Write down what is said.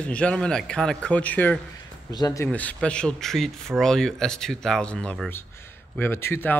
Ladies and gentlemen, Iconic Coach here, presenting this special treat for all you S2000 lovers. We have a